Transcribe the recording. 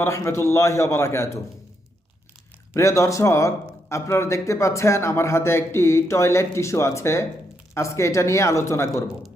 রহমতুল্লাহ বারাকাতু। প্রিয় দর্শক, আপনারা দেখতে পাচ্ছেন আমার হাতে একটি টয়লেট টিস্যু আছে। আজকে এটা নিয়ে আলোচনা করব।